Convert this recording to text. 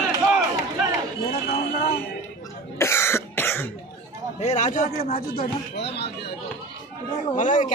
A Raju match.